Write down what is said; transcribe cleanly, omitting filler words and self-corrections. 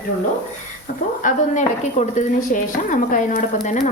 ഉള്ളൂ. അപ്പോൾ അതൊന്ന് ഇളക്കി കൊടുത്തതിന് ശേഷം നമുക്ക് അതിനോടൊപ്പം തന്നെ.